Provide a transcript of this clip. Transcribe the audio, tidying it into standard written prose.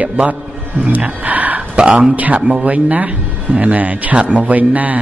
បុត្រ ព្រះអង្គឆាប់មកវិញណា ណា ឆាប់មកវិញណា។